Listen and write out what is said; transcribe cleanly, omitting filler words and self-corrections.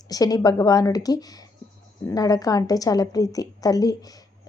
శని భగవానుడికి నడక అంటే చాలా ప్రీతి. తల్లి.